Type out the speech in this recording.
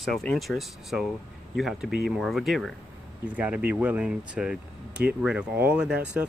Self-interest, so you have to be more of a giver. You've got to be willing to get rid of all of that stuff.